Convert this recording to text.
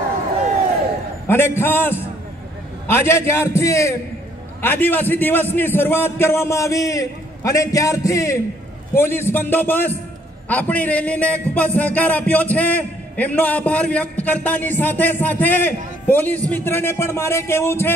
અને ખાસ આજે જ્યારથી આદિવાસી દિવસની શરૂઆત કરવામાં આવી અને ત્યારથી પોલીસ બંદોબસ્ત આપણી રેલીને ખૂબ જ સહકાર આપ્યો છે, એમનો આભાર વ્યક્ત કરતાની સાથે સાથે પોલીસ મિત્રને પણ મારે કહેવું છે.